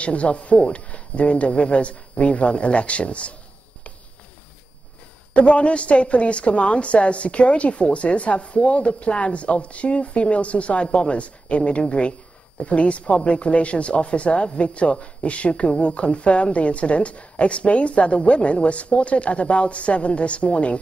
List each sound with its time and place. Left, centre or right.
0.0 s a woman's voice: left
5.3 s a woman's voice: left